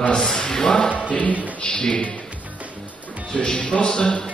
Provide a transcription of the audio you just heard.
Раз, два, три, четыре. Все очень просто.